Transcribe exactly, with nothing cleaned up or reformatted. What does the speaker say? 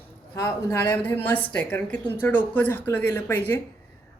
हा उन्हाळ्यामध्ये मस्त आहे, कारण की तुमचं डोकं झाकलं गेलं पाहिजे.